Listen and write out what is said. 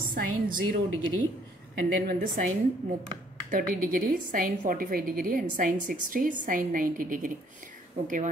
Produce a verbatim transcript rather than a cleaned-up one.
Sine zero degree and then வந்து sine முப் thirty degree, sine forty five degree and sine sixty, sine ninety degree. ஓகேவா?